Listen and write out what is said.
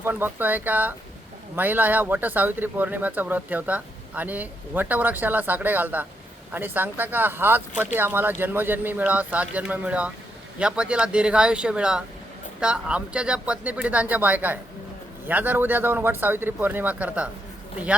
आपण बघतोय का महिला ह्या वटसावित्री पौर्णिमेचं व्रत ठेवता आणि वटवृक्षाला साकडे घालता आणि सांगता का हाच पती आम्हाला जन्मोजन्मी मिळावा, सात जन्म मिळावा, या पतीला दीर्घायुष्य मिळावा. तर आमच्या ज्या पत्नी पीडितांच्या बायका आहे ह्या जर उद्या जाऊन वट सावित्री पौर्णिमा करता तर ह्या.